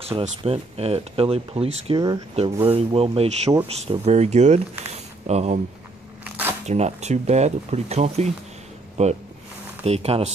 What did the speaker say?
That I spent at LA Police Gear. They're very well made shorts. They're very good. They're not too bad. They're pretty comfy, but they kind of